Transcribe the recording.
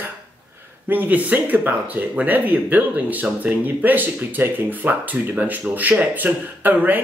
I mean, if you think about it, whenever you're building something, you're basically taking flat two-dimensional shapes and arranging